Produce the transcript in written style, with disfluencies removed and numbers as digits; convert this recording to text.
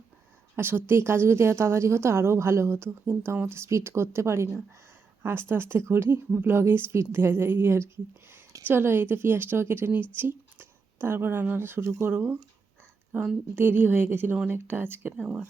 আর সত্যি এই কাজগুলো যদি আরও তাড়াতাড়ি হতো আরও ভালো হতো, কিন্তু আমার তো স্পিড করতে পারি না, আস্তে আস্তে করি, ব্লগেই স্পিড দেওয়া যায় এই আর কি। চলো এই তো পেঁয়াজটাও কেটে নিচ্ছি, তারপর রান্নাটা শুরু করব, কারণ দেরি হয়ে গেছিলো অনেকটা আজকে আমার।